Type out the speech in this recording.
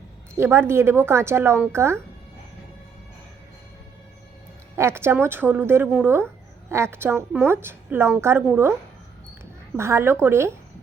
এবার দিয়ে দেবো কাঁচা লঙ্কা, 1 চামচ হলুদের গুঁড়ো, 1 চামচ লঙ্কার গুঁড়ো। ভালো করে।